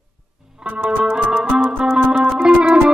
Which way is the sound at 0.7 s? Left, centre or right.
Right.